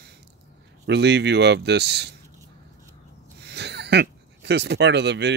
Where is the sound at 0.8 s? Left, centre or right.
Right.